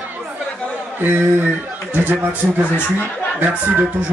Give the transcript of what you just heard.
Et DJ Maxou que je suis, merci de toujours.